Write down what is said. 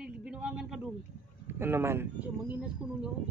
Binuangan ka dong. Ano man? Siya manginas ko nung.